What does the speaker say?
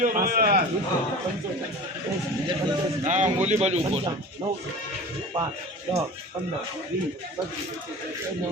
65, 70, 75, 80, 85, 900, 5, 10, 15, 20, 25.